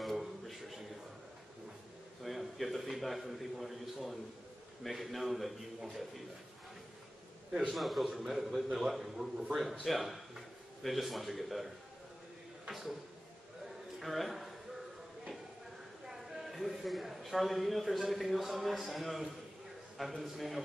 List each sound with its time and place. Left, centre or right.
0.0 s a sound: centre
2.2 s a man's voice: centre
7.7 s a man's voice: centre
13.9 s a man's voice: centre
16.1 s a man's voice: centre